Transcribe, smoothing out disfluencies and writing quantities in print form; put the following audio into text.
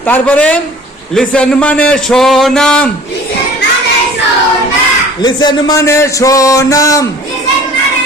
তারপরে লিসেন মানে শোনা। লিসেন মানে শোনা।